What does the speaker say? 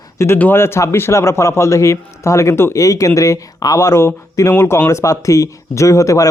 যদি 2026 সালে আমরা ফলাফল দেখি, তাহলে কিন্তু এই কেন্দ্রে আবারও তৃণমূল কংগ্রেস প্রার্থী জয়ী হতে পারে।